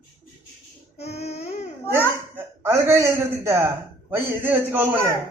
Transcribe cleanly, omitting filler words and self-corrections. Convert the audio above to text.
அது கையில் எதுக்கு எடுத்துக்கிட்ட? வை, இதே வச்சு கவுண்ட் பண்ணு.